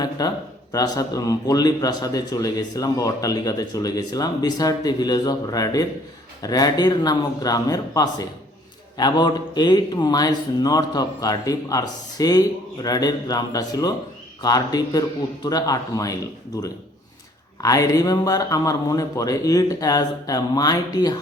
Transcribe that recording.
একটা প্রাসাদ, পল্লী প্রাসাদে চলে গেছিলাম বা অট্টালিকাতে চলে গেছিলাম, beside the village of Radyr, র্যাডির নামক গ্রামের পাশে, about 8 miles north of Cardiff. আর সেই র্যাডির গ্রামটা ছিল কার্ডিফের উত্তরে 8 মাইল দূরে। I remember, আমার মনে পড়ে, it as a mighty.